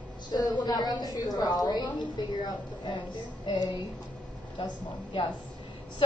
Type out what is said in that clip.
So will that be true for all of them? You figure out the factor. A decimal, yes.